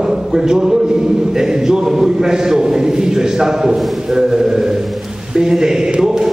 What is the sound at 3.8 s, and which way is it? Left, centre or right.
Speech, centre.